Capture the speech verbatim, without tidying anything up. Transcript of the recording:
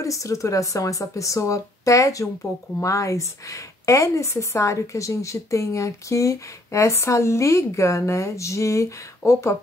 Estruturação essa pessoa pede um pouco mais, é necessário que a gente tenha aqui essa liga, né, de, opa,